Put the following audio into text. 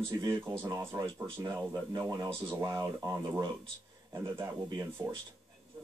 Vehicles and authorized personnel, that no one else is allowed on the roads, and that that will be enforced.